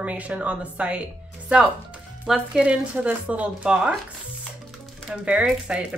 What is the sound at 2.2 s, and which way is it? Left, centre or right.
Speech, centre.